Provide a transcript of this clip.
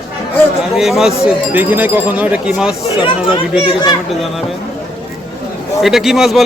আমি এই মাছ দেখি নাই কখনো, এটা কি মাছ আপনারা ভিডিও দেখে কমেন্টে জানাবেন। এটা কি মাছ বলে?